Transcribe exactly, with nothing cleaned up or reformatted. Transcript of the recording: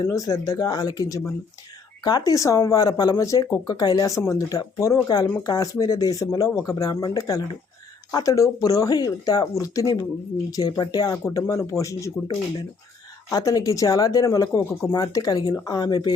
శ్రద్ధగా ఆలకించమను. కార్తీక సోమవార ఫలముచే కుక్క కైలాసమందుట. పూర్వకాలము కాశ్మీర దేశములో ఒక బ్రాహ్మణుడు కలడు. అతడు పురోహిత వృత్తిని చేపట్టి ఆ కుటుంబాన్ని పోషించుకుంటూ ఉండెను. అతనికి చాలా దినములకు ఒక కుమార్తె కలిగెను. ఆమె.